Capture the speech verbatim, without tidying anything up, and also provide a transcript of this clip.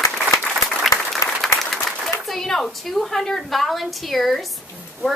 Just so you know, two hundred volunteers.